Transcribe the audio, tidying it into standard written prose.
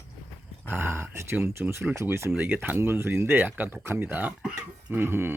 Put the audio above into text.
아, 지금 좀 술을 주고 있습니다. 이게 당근술인데 약간 독합니다.